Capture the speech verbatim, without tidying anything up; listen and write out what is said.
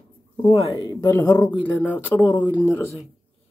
ዋይ በል ህሩግ ኢለና ፅሩሩ ኢሉ ንርእሰይ።